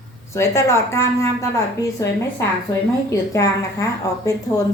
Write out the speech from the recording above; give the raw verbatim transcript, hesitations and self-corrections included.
สวยตลอดกาลงามตลอดปีสวยไม่สางสวยไม่จืดจางนะคะ ออกเป็นโทน